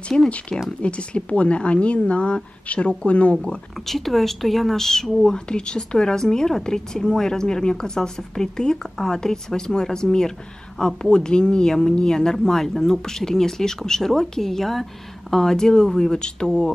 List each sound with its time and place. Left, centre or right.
0.1 s speech: centre
3.8 s speech: centre